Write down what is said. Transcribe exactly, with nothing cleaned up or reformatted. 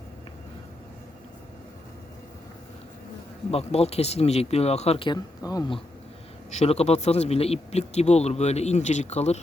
Bak bal kesilmeyecek böyle akarken, tamam mı? Şöyle kapatsanız bile iplik gibi olur, böyle incecik kalır.